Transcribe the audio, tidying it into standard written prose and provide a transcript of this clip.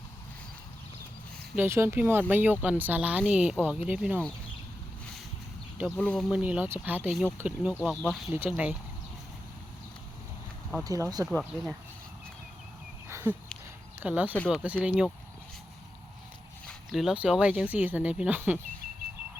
เดี๋ยวชวนพี่มอดมายกอันศาลานี่ออกอยู่เด้พี่น้อง เดี๋ยวบ่รู้ว่ามื้อนี้เราจะพาแต่ยกขึ้นยกออกบ่หรือจั่งใด เอาที่เราสะดวกด้วยเนี่ย คันเราสะดวกก็สิได้ยก หรือเราสิเอาไว้จั่งซี้ซั่นเด้พี่น้อง